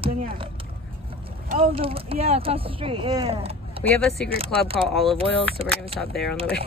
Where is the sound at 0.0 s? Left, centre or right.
Right.